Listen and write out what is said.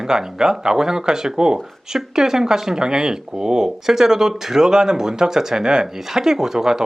거 아닌가? 라고 생각하시고 쉽게 생각하시는 경향이 있고, 실제로도 들어가는 문턱 자체는 이 사기 고소가 더